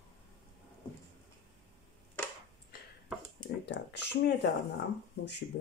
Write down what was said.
I tak, śmietana musi być.